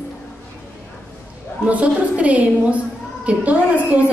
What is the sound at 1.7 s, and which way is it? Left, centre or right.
A woman's voice, right.